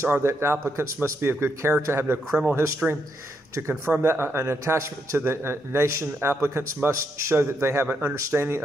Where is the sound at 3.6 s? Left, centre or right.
Right.